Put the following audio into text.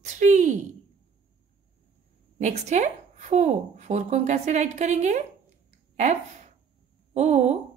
3। Next है 4। 4 को हम कैसे राइट करेंगे? FO।